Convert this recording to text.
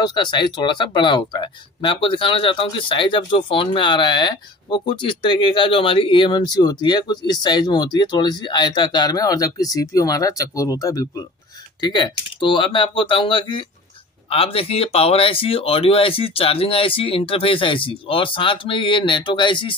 उसका साइज थोड़ा सा बड़ा होता है। मैं आपको दिखाना चाहता हूँ कि साइज अब जो फोन में आ रहा है वो कुछ इस तरीके का, जो हमारी eMMC होती है कुछ इस साइज में होती है, थोड़ी सी आयताकार में, और जबकि CPU हमारा चकोर होता है बिल्कुल, ठीक है। तो अब मैं आपको बताऊंगा कि आप देखिए ये power IC, audio IC, charging IC, interface IC और साथ में ये नेटवर्क आईसी।